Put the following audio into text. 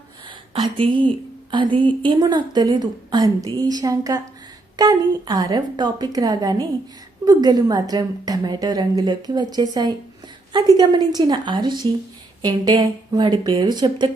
అది అది ఏమో నాకు తెలీదు అంది ఇషాంక. కానీ ఆరవ్ టాపిక్ రాగానే బుగ్గలు మాత్రం టమాటో రంగులోకి వచ్చేశాయి. అది గమనించిన ఆరుషి, ఏంటే వాడి పేరు చెప్తే